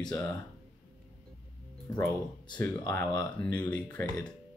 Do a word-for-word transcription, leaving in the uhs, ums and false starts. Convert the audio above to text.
User role to our newly created.